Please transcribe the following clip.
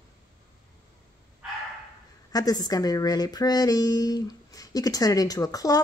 I hope this is going to be really pretty. You could turn it into a clock.